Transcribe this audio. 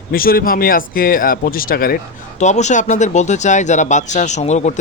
মিশরি ফার্মি আজকে 25 টাকা রেট। তো অবশ্যই আপনাদের বলতে চাই, যারা বাচ্চা সংগ্রহ করতে